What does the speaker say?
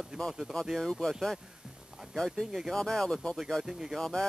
Dimanche le 31 août prochain, à Karting Grand-Mère, le centre de karting Grand-Mère.